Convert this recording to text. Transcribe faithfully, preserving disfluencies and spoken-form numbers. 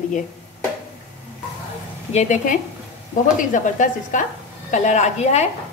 लिए। ये देखें, बहुत ही ज़बरदस्त इसका कलर आ गया है।